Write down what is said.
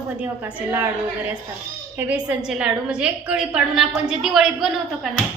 मध्ये हो का असे लाडू वगैरे असतात, हे बेसनचे लाडू म्हणजे कळी पाडून आपण जे दिवाळीत बनवतो का नाही.